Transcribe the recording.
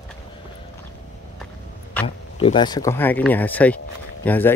Đó, chúng ta sẽ có hai cái nhà xây, nhà dãy.